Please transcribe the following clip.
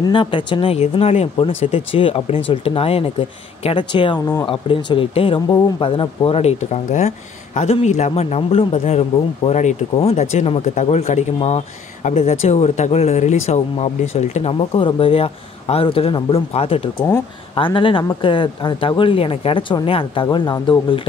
என்ன பிரச்சனை, எதனால என் பொண்ணு செத்துச்சு அப்படின்னு சொல்லிட்டு நான் எனக்கு கிடைச்சே ஆகணும் அப்படின்னு சொல்லிட்டு ரொம்பவும் பார்த்தீங்கன்னா போராடிட்டு இருக்காங்க. அதுவும் இல்லாமல் நம்மளும் பார்த்தீங்கன்னா ரொம்பவும் போராடிட்டு இருக்கோம். ஏதாச்சும் நமக்கு தகவல் கிடைக்குமா, அப்படி ஏதாச்சும் ஒரு தகவல் ரிலீஸ் ஆகுமா அப்படின்னு சொல்லிட்டு நமக்கும் ரொம்பவே ஆர்வத்தோடு நம்மளும் பார்த்துட்ருக்கோம். அதனால நமக்கு அந்த தகவல் எனக்கு கிடைச்ச உடனே அந்த தகவல் நான் வந்து உங்கள்கிட்ட.